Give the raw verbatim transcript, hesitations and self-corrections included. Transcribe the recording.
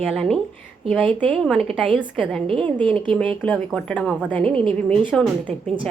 చేయాలని. ఇవైతే మనకి టైల్స్ కదండి, దీనికి మేకులు అవి కొట్టడం అవ్వదని నేను ఇవి మీషో నుండి తెప్పించాను.